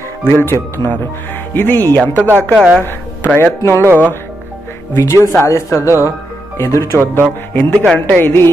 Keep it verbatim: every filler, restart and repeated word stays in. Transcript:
వీళ్ళు చెప్తున్నారు. ఇది ఎంత దాకా ప్రయత్నంలో విజయం సాధిస్తుందో ఎదురు చూద్దాం. ఎందుకంటే ఇది.